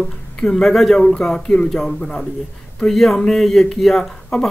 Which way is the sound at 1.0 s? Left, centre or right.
Centre.